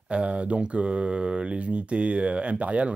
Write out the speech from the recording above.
Donc les unités impériales ont